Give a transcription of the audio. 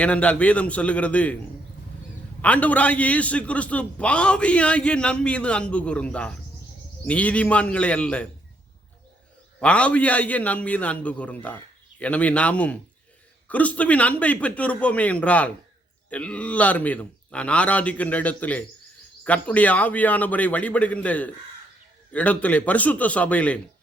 ஏனென்றால் வேதம் சொல்லுகிறது, ஆண்டவராகிய இயேசு கிறிஸ்து பாவியாகிய நம் மீது அன்பு கூர்ந்தார். நீதிமான்களை அல்ல, பாவியாகிய நம் மீது அன்பு கூர்ந்தார். எனவே நாமும் கிறிஸ்துவின் அன்பை பெற்றிருப்போமே என்றால் எல்லார் மீதும், நான் ஆராதிக்கின்ற இடத்திலே, கர்த்தருடைய ஆவியானவரை வழிபடுகின்ற இடத்திலே, பரிசுத்த சபையிலே.